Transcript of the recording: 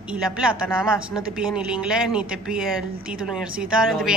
Y la plata nada más. No te piden ni el inglés, ni te pide el título universitario, no te pide.